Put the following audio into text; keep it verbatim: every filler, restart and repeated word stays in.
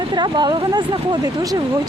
Треба, але вона знаходить дуже влучно.